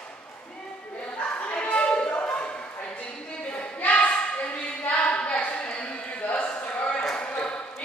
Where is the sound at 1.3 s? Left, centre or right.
Left.